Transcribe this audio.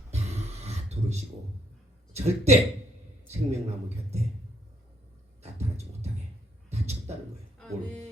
다 두르시고 절대 생명나무 곁에 나타나지 못하게 다 쳤다는 거예요.